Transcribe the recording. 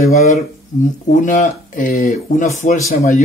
Le va a dar una fuerza mayor.